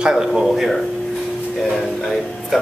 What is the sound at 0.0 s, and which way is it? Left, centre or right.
Speech, centre.